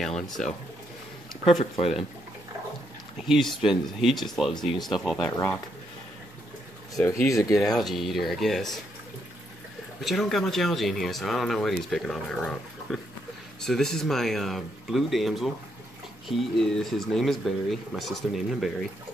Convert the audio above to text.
Gallon, so perfect for them. He just loves eating stuff off that rock. So he's a good algae eater, I guess. Which I don't got much algae in here, so I don't know what he's picking on that rock. So this is my blue damsel. His name is Barry. My sister named him Barry.